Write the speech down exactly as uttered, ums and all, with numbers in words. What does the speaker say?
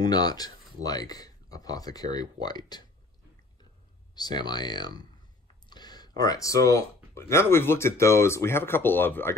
Not like Apothecary White. Sam I Am. All right, so now that we've looked at those, we have a couple of, I